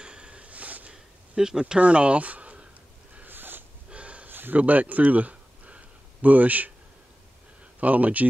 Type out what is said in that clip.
Here's my turn off. Go back through the bush, follow my